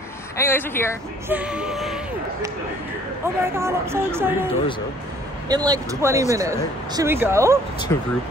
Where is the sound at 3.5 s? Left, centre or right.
Centre.